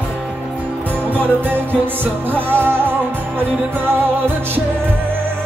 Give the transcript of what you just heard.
I'm gonna make it somehow. I need another chance.